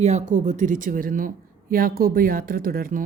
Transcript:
യാക്കോബ് തിരിച്ചു വരുന്നു. യാക്കോബ് യാത്ര തുടർന്നു.